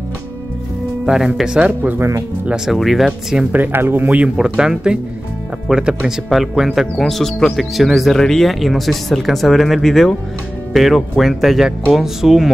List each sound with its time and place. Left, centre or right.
1.0 s speech: centre
1.8 s speech: right
2.5 s speech: centre
3.5 s speech: right
4.4 s speech: centre